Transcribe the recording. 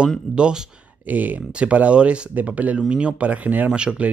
Con dos separadores de papel aluminio para generar mayor claridad.